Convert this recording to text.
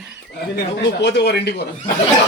నువ్వు పోతే ఓ ఇంటికి పోరా.